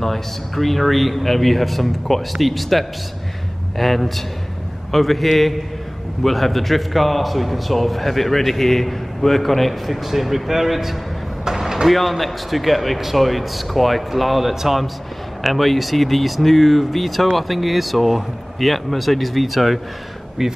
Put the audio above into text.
Nice greenery, and we have some quite steep steps. And over here we'll have the drift car, so we can sort of have it ready here, work on it, fix it, repair it. We are next to Gatwick, so it's quite loud at times. And where you see these new Vito, I think it is, or yeah, Mercedes Vito, we've